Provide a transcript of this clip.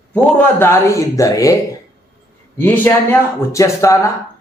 ಪೂರ್ವ ದಾರಿ ಇದ್ದರೆ ಈಶಾನ್ಯ ಉಚ್ಚಸ್ಥಾನ.